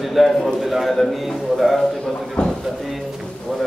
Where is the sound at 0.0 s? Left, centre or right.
Centre.